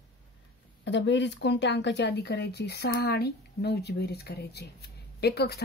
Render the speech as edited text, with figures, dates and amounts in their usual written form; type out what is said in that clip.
आता बेरीज कोणत्या अंकाच्या आधी करायची? 6 आणि 9ची बेरीज करायची. एकक.